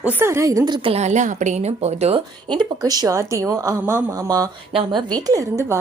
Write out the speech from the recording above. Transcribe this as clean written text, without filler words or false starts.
உஷாரா இருந்திருக்கலாம்ல அப்படின்னு போது இந்த பக்கம் ஷாத்தியும் ஆமா மாமா நாம வீட்டுல இருந்து.